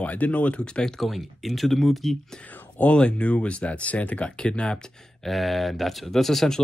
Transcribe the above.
I didn't know what to expect going into the movie. All I knew was that Santa got kidnapped, and that's essentially